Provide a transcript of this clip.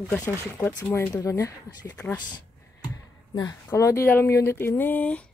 Gasnya masih kuat semua ya teman-teman ya, masih keras. Nah, kalau di dalam unit ini